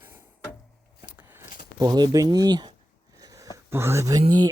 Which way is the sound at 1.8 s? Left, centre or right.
Right.